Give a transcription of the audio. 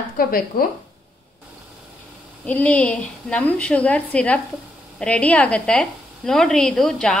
ನಾದ್ಕೋಬೇಕು. ಇಲ್ಲಿ ನಮ್ಮ sugar syrup ready ಆಗತ್ತೆ ನೋಡ್ರಿ. ಇದು.